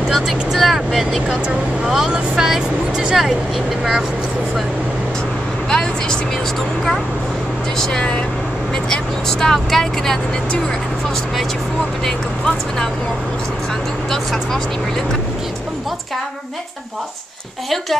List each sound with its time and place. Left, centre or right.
0.1 s speech: centre
5.7 s speech: centre
7.8 s speech: centre
12.0 s speech: centre
14.1 s speech: centre